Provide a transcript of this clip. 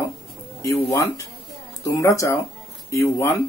You want, তোমরা চাও, you want.